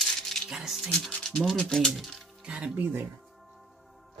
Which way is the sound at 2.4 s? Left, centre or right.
Centre.